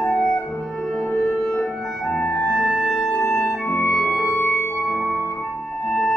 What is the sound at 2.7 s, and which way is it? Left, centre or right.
Music, centre.